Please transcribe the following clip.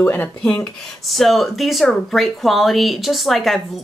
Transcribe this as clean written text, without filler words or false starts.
And a pink. So these are great quality, just like I've